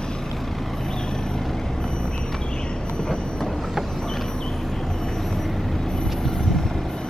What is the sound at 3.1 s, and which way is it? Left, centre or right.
Vehicle, left.